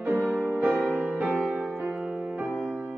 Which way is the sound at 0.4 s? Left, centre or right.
Right.